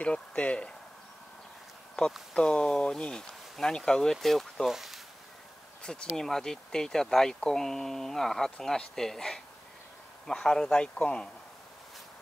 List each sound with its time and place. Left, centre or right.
0.0 s speech: centre
2.3 s speech: centre
5.8 s a sound: centre
6.1 s speech: centre